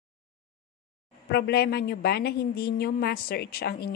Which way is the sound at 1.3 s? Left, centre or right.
Left.